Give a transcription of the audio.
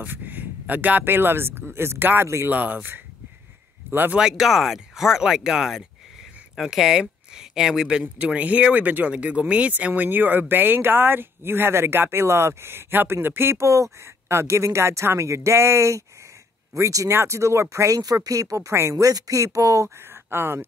Agape love is godly love. Love like God, heart like God. Okay? And we've been doing it here. We've been doing the Google Meets. And when you're obeying God, you have that agape love, helping the people, giving God time in your day, reaching out to the Lord, praying for people, praying with people,